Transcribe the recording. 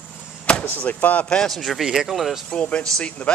This is a 5-passenger vehicle and has a full bench seat in the back.